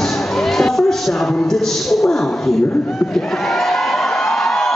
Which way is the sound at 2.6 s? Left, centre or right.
Centre.